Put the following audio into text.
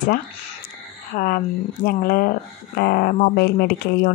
ഞങ്ങൾ mobile medical.